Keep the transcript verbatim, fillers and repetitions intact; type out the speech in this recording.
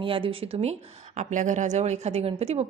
या दिवशी तुम्ही आपल्या घराजवळ एखादे गणपती बाप्पा.